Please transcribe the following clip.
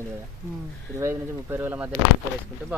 కదా. 25 నుంచి 30 రోజుల మధ్యలో పిలకలు వేసుకుంటే.